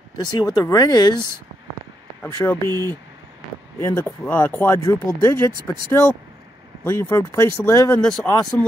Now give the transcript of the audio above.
To see what the rent is. I'm sure it'll be in the quadruple digits, but still looking for a place to live in this awesome.